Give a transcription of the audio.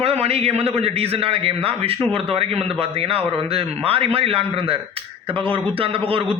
மணி game வந்து கொஞ்சம் டீசெண்டான கேம் தான். விஷ்ணு பொறுத்த வரைக்கும் வந்து பார்த்தீங்கன்னா அவர் வந்து மாறி மாறி விளாண்டுருந்தார். இந்த பக்கம் ஒரு குத்து, அந்த பக்கம் ஒரு குத்து.